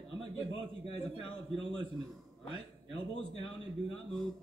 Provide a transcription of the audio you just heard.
I'm going to give both of you guys a foul if you don't listen to me. All right? Elbows down and do not move.